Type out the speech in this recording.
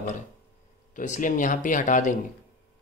है, तो इसलिए हम यहाँ पे हटा देंगे।